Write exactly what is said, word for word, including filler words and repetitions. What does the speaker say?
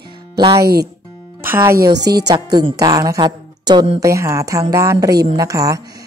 ไล่ ผ้าเยลซี่จากกึ่งกลางนะคะ จนไปหาทางด้านริมนะคะ